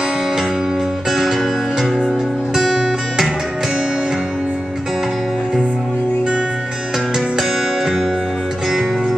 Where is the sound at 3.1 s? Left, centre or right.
Centre.